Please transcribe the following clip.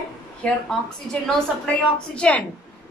Here oxygen, no supply oxygen.